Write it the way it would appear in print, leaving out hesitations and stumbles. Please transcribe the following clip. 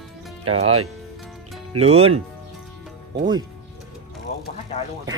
Trời ơi. Lươn. Ui. Ủa, quá trời luôn.